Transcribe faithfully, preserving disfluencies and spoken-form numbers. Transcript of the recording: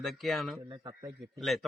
ഇതൊക്കെയാണ് അല്ലേ?